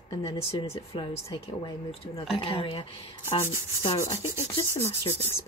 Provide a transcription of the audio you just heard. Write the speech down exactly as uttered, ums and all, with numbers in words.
And then as soon as it flows, take it away and move to another Okay. area. Um, so I think it's just a matter of